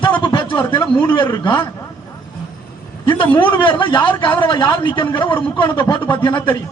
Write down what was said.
முத்தரப்பு பேச்சுவார்த்தையில 3 பேர் இருக்கான். இந்த 3 பேர்ல யாருக்கு ஆதரவா யார் நிக்கணுங்கிற ஒரு முக்கோணத்தை போட்டு பாத்தீங்கன்னா தெரியும்.